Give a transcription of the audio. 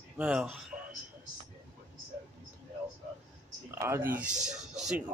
Well, all these.